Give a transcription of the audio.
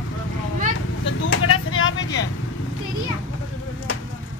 ते तूं केह्ड़ा सनेहा भेजेआ? तेरी ऐ।